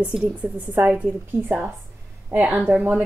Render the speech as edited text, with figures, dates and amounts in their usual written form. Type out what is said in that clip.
Proceedings of the Society of the PSAS, and our